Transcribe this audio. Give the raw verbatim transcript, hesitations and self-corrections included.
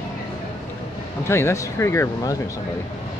I'm telling you, that security guard reminds me of somebody.